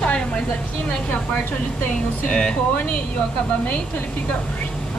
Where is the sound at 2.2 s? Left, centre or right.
Left.